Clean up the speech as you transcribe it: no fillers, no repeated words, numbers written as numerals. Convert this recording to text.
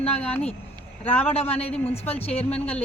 కానీ రావడం అనేది మున్సిపల్ చైర్మన్గా.